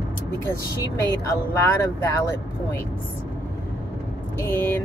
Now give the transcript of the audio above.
Because she made a lot of valid points. And